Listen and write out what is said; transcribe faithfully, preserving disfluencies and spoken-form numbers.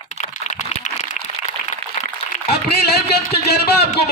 अपनी लाइफ का तजर्बा आपको।